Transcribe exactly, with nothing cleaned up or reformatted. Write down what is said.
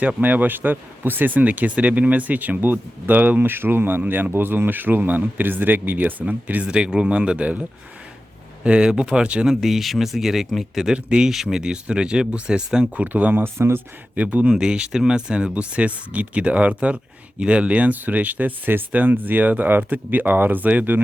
Yapmaya başlar. Bu sesin de kesilebilmesi için bu dağılmış rulmanın, yani bozulmuş rulmanın, priz direk bilyasının, priz direk rulmanı da derler. E, bu parçanın değişmesi gerekmektedir. Değişmediği sürece bu sesten kurtulamazsınız ve bunu değiştirmezseniz bu ses gitgide artar. İlerleyen süreçte sesten ziyade artık bir arızaya dönüşür.